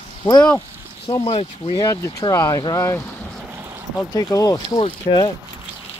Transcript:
Well, so much we had to try, right? I'll take a little shortcut.